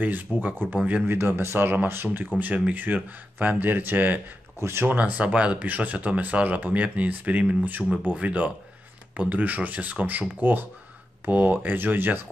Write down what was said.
Facebooka kur po më vjen video mesazha ma shumë ti kom qef mi kqyr. Faleminderit që kur çona në sabah edhe pi shoh qato mesazha po më jepni inspirimin mu çu me bo video. Po ndryshe është që s'kom shumë kohë, po e gjoj gjithë.